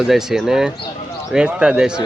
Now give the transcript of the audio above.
જાય છે અને વેચતા જાય છે.